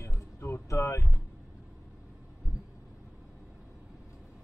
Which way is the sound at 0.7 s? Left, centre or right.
Left.